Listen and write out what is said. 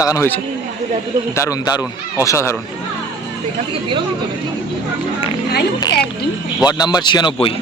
লাগানো হয়েছে। দারুণ দারুণ, অসাধারণ। Ward number 96।